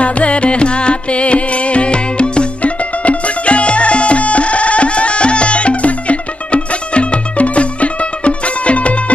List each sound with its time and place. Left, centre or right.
0.0 s music: left